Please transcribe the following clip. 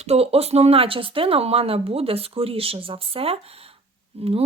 Тобто основна частина у мене буде, скоріше за все, ну,